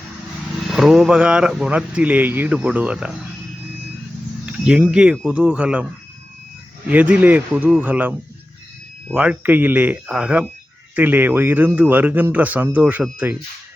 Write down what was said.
பரோபகார குணத்திலே ஈடுபடுவதா? எங்கே குதூகலம்? எதிலே குதூகலம்? வாழ்க்கையிலே அகத்திலே இருந்து வருகின்ற சந்தோஷத்தை.